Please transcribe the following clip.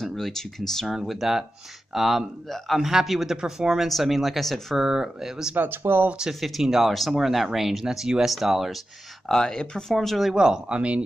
Really too concerned with that. I'm happy with the performance. I mean, like I said, it was about $12 to $15, somewhere in that range, and that's US dollars. It performs really well. I mean,